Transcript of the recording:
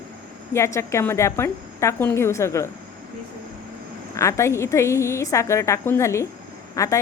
या चक्क्यामध्ये आपण टाकून घेऊ सगळं. आता इथंही ही साखर टाकून झाली. आता.